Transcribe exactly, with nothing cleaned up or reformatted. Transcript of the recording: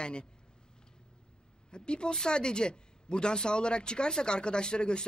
Yani. Bir poz sadece. Buradan sağ olarak çıkarsak arkadaşlara göster.